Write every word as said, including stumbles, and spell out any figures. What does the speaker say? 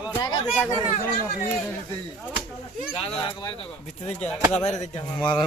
ভিতরে গিয়া বাইরে। মারা।